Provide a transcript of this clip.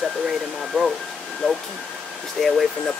Separating my bros, low key. We stay away from the.